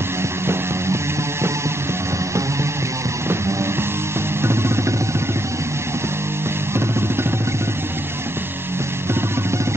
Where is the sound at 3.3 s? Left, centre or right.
Right.